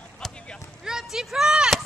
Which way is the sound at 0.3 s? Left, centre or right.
Centre.